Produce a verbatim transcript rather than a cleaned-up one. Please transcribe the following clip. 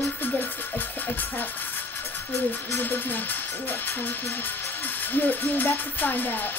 Don't forget a, a cat with a, with a big mouth. You're, you're about to find out.